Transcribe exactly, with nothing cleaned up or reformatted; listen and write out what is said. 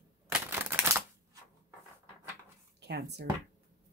Cancer.